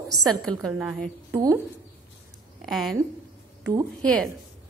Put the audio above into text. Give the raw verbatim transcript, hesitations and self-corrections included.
Circle करना है, two and two here.